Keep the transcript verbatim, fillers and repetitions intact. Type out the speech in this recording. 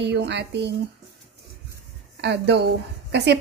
Yung ating uh, dough. Kasi